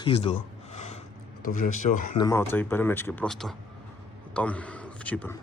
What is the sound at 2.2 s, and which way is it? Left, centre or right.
A man's voice, centre.